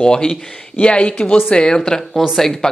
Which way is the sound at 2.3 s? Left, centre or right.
Centre.